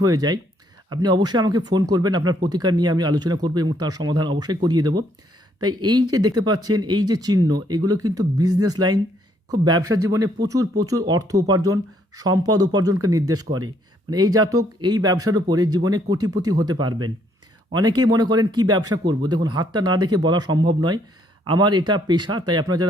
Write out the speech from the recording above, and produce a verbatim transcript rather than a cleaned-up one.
হয়ে যায়, আপনি অবশ্যই আমাকে ফোন করবেন, আপনার প্রতিকার নিয়ে আমি আলোচনা করব এবং তার সমাধান অবশ্যই করিয়ে দেবো। তাই এই যে দেখতে পাচ্ছেন, এই যে চিহ্ন, এগুলো কিন্তু বিজনেস লাইন, খুব ব্যবসা জীবনে প্রচুর প্রচুর অর্থ উপার্জন, সম্পদ উপার্জনকে নির্দেশ করে। মানে এই জাতক এই ব্যবসার উপরে জীবনে কোটিপতি হতে পারবেন। অনেকেই মনে করেন কি ব্যবসা করব, দেখুন হাতটা না দেখে বলা সম্ভব নয়, আমার এটা পেশা, তাই আপনারা যারা